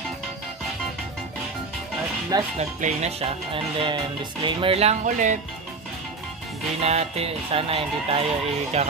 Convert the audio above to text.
At last, nag-play na siya. And then, disclaimer lang ulit. Hindi natin, sana hindi tayo.